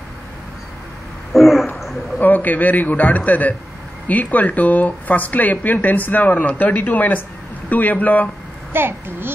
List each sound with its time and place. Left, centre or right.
1.3 s a sound: centre
2.1 s speech: left
8.7 s a child's voice: right